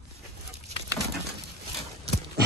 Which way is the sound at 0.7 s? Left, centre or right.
Centre.